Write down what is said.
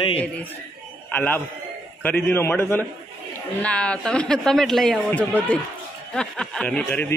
આ લાભ ખરીદીનો મળે તને? ના, તમે જ લઈ આવો છો બધું. ઘરની ખરીદી.